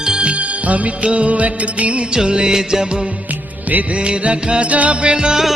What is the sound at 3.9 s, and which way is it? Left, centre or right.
Music, right.